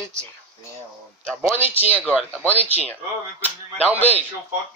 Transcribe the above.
Bonitinha. Tá bonitinha agora, tá bonitinha. Dá um beijo.